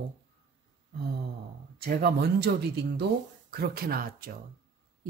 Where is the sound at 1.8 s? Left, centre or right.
Right.